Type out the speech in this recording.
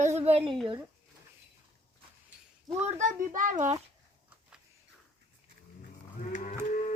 Böyle yiyorum. Burada biber var.